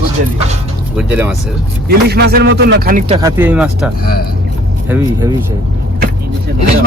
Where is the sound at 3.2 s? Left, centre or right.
Centre.